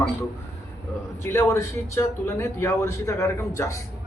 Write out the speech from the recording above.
मानतो. गेल्या वर्षीच्या तुलनेत या वर्षीचा कार्यक्रम जास्त.